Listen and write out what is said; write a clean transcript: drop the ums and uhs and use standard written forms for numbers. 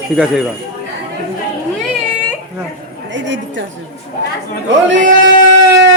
ঠিক আছে, এবার। এই দিকটা।